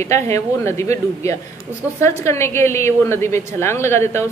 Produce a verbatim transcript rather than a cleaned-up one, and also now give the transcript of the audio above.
बेटा है वो नदी में डूब गया। उसको सर्च करने के लिए वो नदी में छलांग लगा देता है।